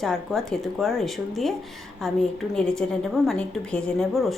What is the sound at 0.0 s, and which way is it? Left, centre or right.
A woman's voice, centre.